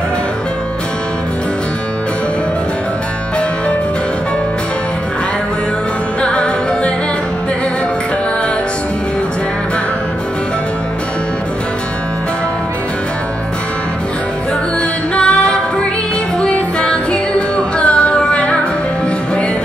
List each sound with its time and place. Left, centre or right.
6.2 s music: left
15.1 s music: left